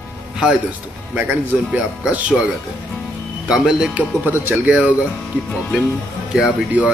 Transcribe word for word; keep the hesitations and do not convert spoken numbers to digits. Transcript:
हाय दोस्तों, mechanic zone पे आपका स्वागत है। थंबनेल देख के आपको पता चल गया होगा कि प्रॉब्लम क्या वीडियो।